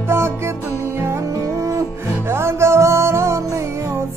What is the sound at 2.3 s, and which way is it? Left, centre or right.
Music, right.